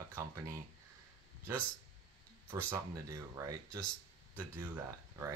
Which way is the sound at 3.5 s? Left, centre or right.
Right.